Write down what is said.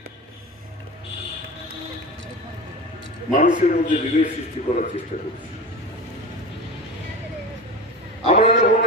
মানুষের মধ্যে বিভেদ সৃষ্টি করার চেষ্টা করছি। আমরা যখন